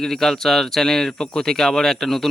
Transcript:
Agriculture চ্যানেলের পক্ষ থেকে আবার একটা নতুন।